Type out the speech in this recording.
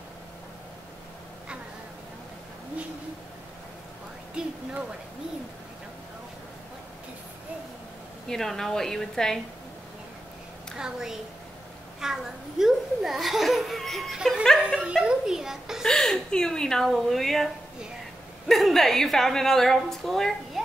I don't really know what that means. Well, I do know what it means, but I don't know what to say. You don't know what you would say? Yeah. Probably hallelujah. Hallelujah. You mean hallelujah? Yeah. That you found another homeschooler? Yeah.